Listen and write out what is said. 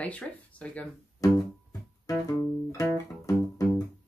Bass riff. So you go.